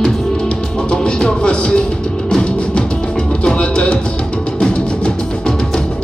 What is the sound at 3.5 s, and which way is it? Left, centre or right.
Music, left.